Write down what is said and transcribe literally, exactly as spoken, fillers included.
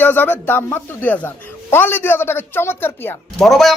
দেওয়া যাবে। দাম মাত্র দুই হাজার, অনলি দুই হাজার টাকা। চমৎকার পেয়ার। বড় ভাই।